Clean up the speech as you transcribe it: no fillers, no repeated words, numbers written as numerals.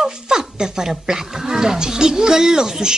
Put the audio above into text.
Faptă fără plată. Ticălosul.